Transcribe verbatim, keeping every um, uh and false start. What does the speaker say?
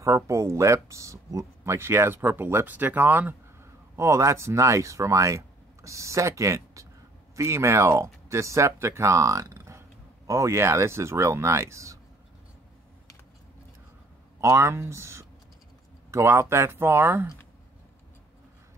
Purple lips, like she has purple lipstick on. Oh, that's nice for my second female Decepticon. Oh yeah, this is real nice. Arms go out that far.